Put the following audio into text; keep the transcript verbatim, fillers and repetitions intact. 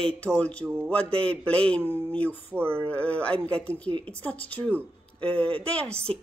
Told you, what they blame you for, uh, I'm getting here. It's not true. Uh, they are sick.